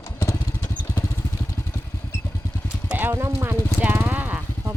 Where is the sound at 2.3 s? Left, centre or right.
Left.